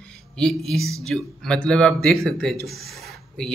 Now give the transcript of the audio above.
ये इस जो मतलब आप देख सकते हैं जो।